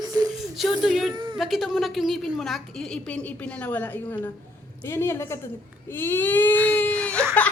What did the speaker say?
Show to your, pakita mo nak yung ngipin mo nak. Yung ipin, ipin na nawala. Yung ano. Ayan, ayan, look at it. Eee!